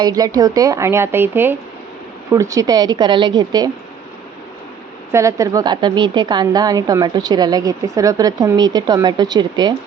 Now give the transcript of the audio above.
साईडला ठेवते आणि आता इथे पुढची तयारी करायला घेते. चला तर मग आता मी इथे कांदा आणि टोमॅटो चिरायला घेते. सर्वप्रथम मी इथे टोमॅटो चिरते.